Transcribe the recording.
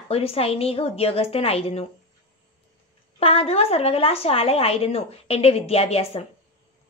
ഒരു സൈനിക ഉദ്യോഗസ്ഥനായിരുന്നു. പാദുവ സർവകലാശാലയായിരുന്നു എന്റെ വിദ്യാഭ്യാസം.